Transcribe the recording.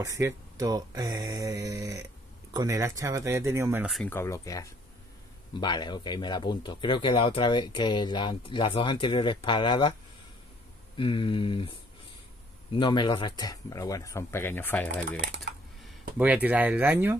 Por cierto, con el hacha de batalla he tenido menos 5 a bloquear. Vale, ok, me la apunto. Creo que la otra vez, que las dos anteriores paradas no me lo resté. Pero bueno, son pequeños fallos del directo. Voy a tirar el daño.